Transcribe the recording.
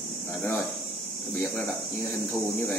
Rồi, biết rồi đó, như hình thù như vậy.